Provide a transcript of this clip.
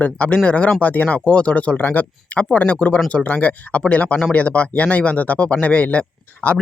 அப்படின்னு ரகுராம் பார்த்தீங்கன்னா கோவத்தோட சொல்கிறாங்க. அப்போ உடனே குருபரன் சொல்கிறாங்க, அப்படியெல்லாம் பண்ண முடியாதுப்பா, ஏன்னா இவன் அந்த தப்பை பண்ணவே இல்லை.